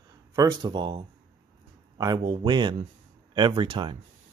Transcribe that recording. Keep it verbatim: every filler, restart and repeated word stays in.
First of all, I will win every time.